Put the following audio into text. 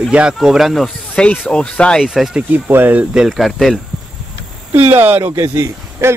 Ya cobrando 6 offsides a este equipo del cartel. Claro que sí. El